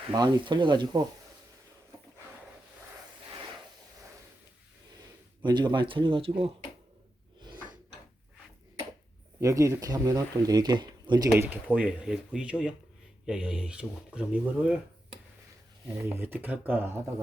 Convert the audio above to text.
많이 털려가지고, 먼지가 많이 털려가지고 여기 이렇게 하면은 또 이제 이게 먼지가 이렇게 보여요. 여기 보이죠? 예, 조금. 그럼 이거를 어떻게 할까 하다가.